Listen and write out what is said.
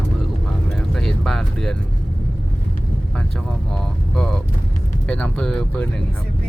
อำเภออุ่มผางแล้วก็เห็นบ้านเรือน บ้านช่องงอก็ เป็นอำเภอหนึ่งครับ